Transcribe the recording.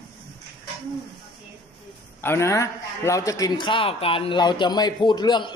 เอานะ เราจะกินข้าวกัน เราจะไม่พูดเรื่อง